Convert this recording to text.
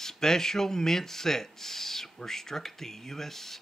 Special mint sets were struck at the U.S.